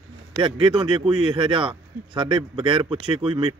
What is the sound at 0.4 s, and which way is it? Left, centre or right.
Speech, right.